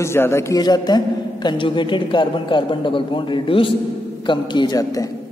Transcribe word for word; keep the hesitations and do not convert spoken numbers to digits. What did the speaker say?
ज़्यादा किए जाते हैं, conjugated carbon carbon double bond reduce कम किए जाते हैं।